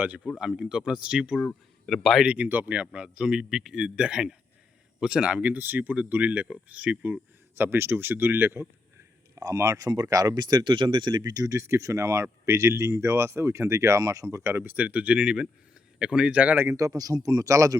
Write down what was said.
গাজীপুর। আমি কিন্তু আপনার শ্রীপুর বাইরে কিন্তু আপনি আপনার জমি দেখাই না, বুঝছেন? আমি কিন্তু শ্রীপুরের দলিল লেখক, শ্রীপুর সাব রেজিস্ট্রি অফিসের দলিল লেখক। আমার সম্পর্কে আরও বিস্তারিত জানতে চাইলে ভিডিও ডিসক্রিপশনে আমার পেজের লিঙ্ক দেওয়া আছে, ওইখান থেকে আমার সম্পর্কে আরও বিস্তারিত জেনে নেবেন। এখন এই জায়গাটা কিন্তু আপনার সম্পূর্ণ চালা জমি।